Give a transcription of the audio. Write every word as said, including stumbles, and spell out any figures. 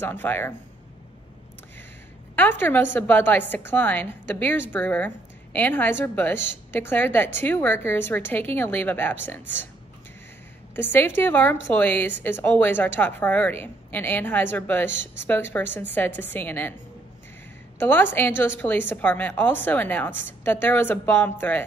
On fire. After most of Bud Light's decline, the beer's brewer, Anheuser-Busch, declared that two workers were taking a leave of absence. The safety of our employees is always our top priority, an Anheuser-Busch spokesperson said to C N N. The Los Angeles Police Department also announced that there was a bomb threat.